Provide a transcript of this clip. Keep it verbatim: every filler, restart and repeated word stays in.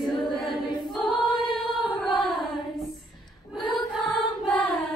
Still there before your eyes, we'll come back.